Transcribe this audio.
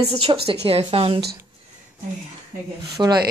There's a chopstick here I found for like.